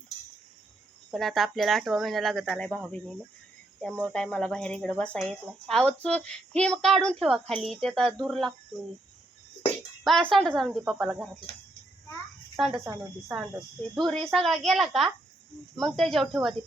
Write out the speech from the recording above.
पण आता आपल्याला आठवा महिना लागत आलाय भाऊ बहिणीनं, त्यामुळं काय मला बाहेर इकडं बसा येत नाही. अहो हे मग काढून ठेवा खाली, ते आता धूर लागतोय. बाळा, सांडस आणून दे पप्पाला घरातलं. सांडस आणून दे, सांडस. ते धूर हे सगळा गेला का मग त्याच्यावर ठेवा ते.